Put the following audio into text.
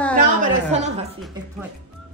No, pero eso no es así. Esto es.